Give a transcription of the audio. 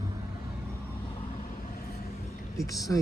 Lakeside.